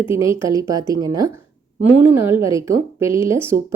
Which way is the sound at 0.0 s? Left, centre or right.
Centre.